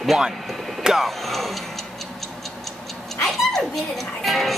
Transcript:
1, go. I've never been in high school.